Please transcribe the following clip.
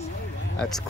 That's